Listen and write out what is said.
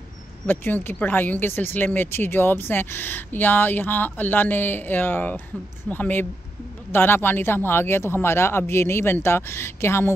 बच्चों की पढ़ाइयों के सिलसिले में अच्छी जॉब्स हैं, या यहाँ अल्लाह ने हमें दाना पानी था, हम आ गया, तो हमारा अब ये नहीं बनता कि हम।